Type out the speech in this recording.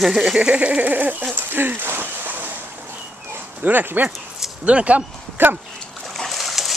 Luna, come here. Luna, come. Come.